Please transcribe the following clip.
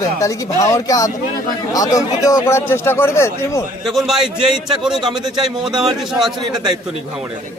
তাহলে কি ভাঙড়কে আতঙ্কিত করার চেষ্টা করবে তৃণমূল? দেখুন ভাই, যে ইচ্ছা করুক, আমি তো চাই মমতা ব্যানার্জি সরাসরি এটা দায়িত্ব নিক ভাঙড়ের।